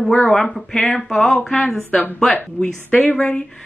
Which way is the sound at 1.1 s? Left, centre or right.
Centre.